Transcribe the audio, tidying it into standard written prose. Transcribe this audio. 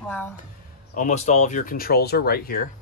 Wow. Almost all of your controls are right here.